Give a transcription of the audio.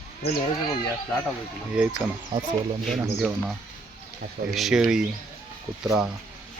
पहिले यायचं बघ, या आठवतंय तुला? यायचं ना, अस्वल ना घेऊ ना. हे शेळी, कुत्रा.